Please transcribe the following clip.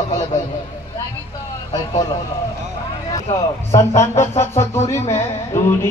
रखले बानी। I call 97 700 दूरी में। दूरी।